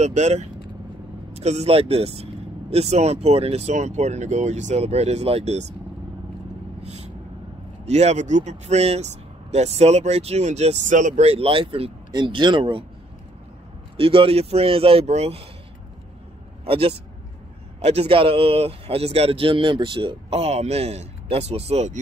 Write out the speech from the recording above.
Better? Because it's like this. It's so important. It's so important to go where you celebrate. It's like this. You have a group of friends that celebrate you and just celebrate life in general. You go to your friends, hey bro, I just got a gym membership. Oh man, that's what's up.